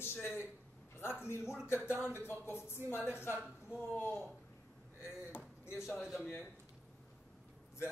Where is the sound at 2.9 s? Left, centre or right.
Right.